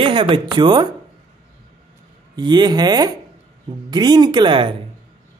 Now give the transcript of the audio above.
ये है बच्चों, ये है ग्रीन कलर।